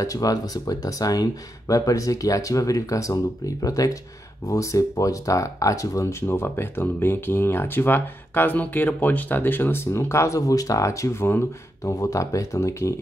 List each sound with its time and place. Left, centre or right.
0.0 s speech: left
11.8 s speech: left